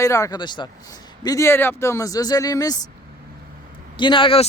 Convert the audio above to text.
Ayrı arkadaşlar. Bir diğer yaptığımız özelliğimiz yine arkadaşlar.